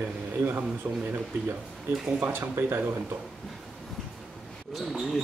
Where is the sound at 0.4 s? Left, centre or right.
Right.